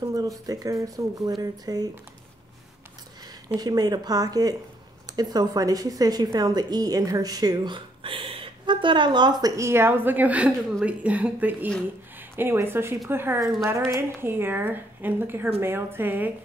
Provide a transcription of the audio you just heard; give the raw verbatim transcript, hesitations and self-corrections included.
Some little stickers, some glitter tape. And she made a pocket. It's so funny. She said she found the E in her shoe. I thought I lost the E. I was looking for the, the E. Anyway, so she put her letter in here, and look at her mail tag.